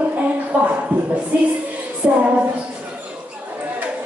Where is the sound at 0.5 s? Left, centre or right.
Right.